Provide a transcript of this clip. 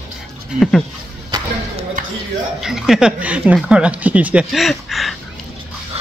20 nas this thiab.